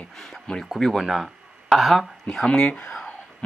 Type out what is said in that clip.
Muri kubibona, aha ni hamwe.